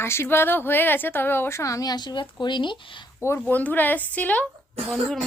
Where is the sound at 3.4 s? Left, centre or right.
Centre.